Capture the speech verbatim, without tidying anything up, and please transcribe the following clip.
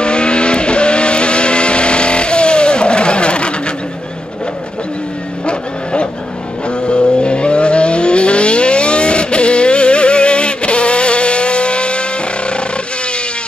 (no speech)